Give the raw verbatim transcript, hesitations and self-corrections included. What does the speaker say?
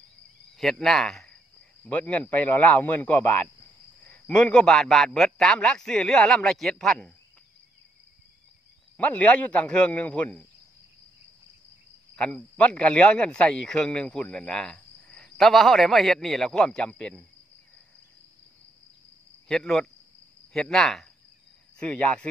เฮ็ดนา เบิดเงินไปราวๆหมื่นกว่าบาท หมื่นกว่าบาทบาทเบิดตามหลักซื้อเรือลำละเจ็ดพัน มันเหลืออยู่ตั้งเครื่องหนึ่งพุ่น คันมันก็เหลือเงินใส่อีกเครื่องหนึ่งพุ่นนั่นนะ แต่ว่าเฮาได้มาเฮ็ดนี่แหละความจำเป็น เฮ็ดรถ เฮ็ดนา ซื้อยากซื้อ